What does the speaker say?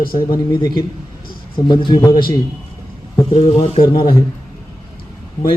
साहेब आणि मी देखील संबंधित विभागाशी पत्रव्यवहार करणार आहे.